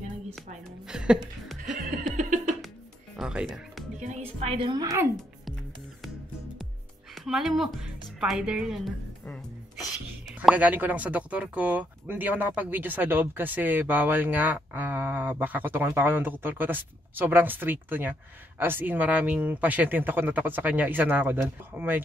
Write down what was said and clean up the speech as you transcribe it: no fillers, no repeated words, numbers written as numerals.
Ka naging Spider-Man. Okay na. Hindi ka naging Spider-Man! Mali mo, spider yun. Kagagaling ko lang sa doktor ko. Hindi ako nakapag-video sa loob kasi bawal nga. Baka kutungan pa ako ng doktor ko. Tapos sobrang stricto niya. As in, maraming pasyente yung takot na takot sa kanya. Isa na ako doon. Oh my.